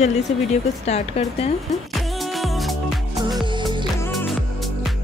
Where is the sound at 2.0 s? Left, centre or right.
Centre.